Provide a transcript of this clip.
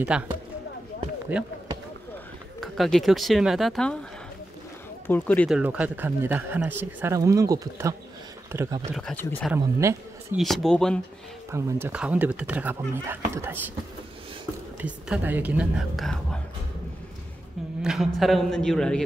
있고요. 각각의 격실마다 다 볼거리들로 가득합니다. 하나씩 사람 없는 곳부터 들어가 보도록 하죠. 여기 사람 없네. 25번 방 먼저 가운데부터 들어가 봅니다. 또 다시 비슷하다. 여기는 아까하고. 사람 없는 이유를 알겠.